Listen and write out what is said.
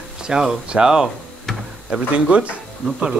Ciao. Ciao. Everything good? Non parlo.